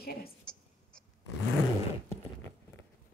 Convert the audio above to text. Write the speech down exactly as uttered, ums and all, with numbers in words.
Tijeras.